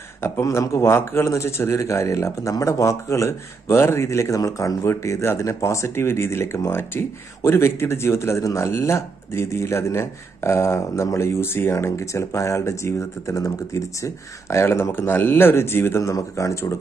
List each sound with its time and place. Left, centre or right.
0.2 s speech: left
16.0 s speech: left